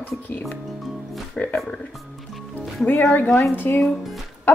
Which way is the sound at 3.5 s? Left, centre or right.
Left.